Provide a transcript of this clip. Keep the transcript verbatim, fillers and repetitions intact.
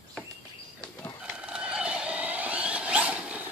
There we go.